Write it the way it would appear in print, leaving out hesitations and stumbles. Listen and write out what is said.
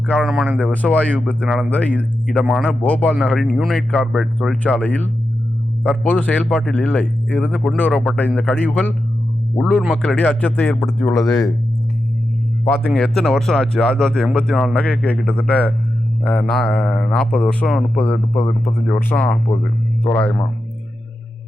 காரணமான இந்த விஷவாயு விபத்து நடந்த இடமான போபால் நகரின் யூனைட் கார்பைட் தொழிற்சாலையில் தற்போது செயல்பாட்டில் இல்லை இருந்து கொண்டு வரப்பட்ட இந்த கழிவுகள் உள்ளூர் மக்களிடையே அச்சத்தை ஏற்படுத்தியுள்ளது. பார்த்துங்க, எத்தனை வருஷம் ஆச்சு? 1984 கிட்டத்தட்ட 40 வருஷம், 30 30 35 வருஷம் ஆக போகுது தோராயமாக.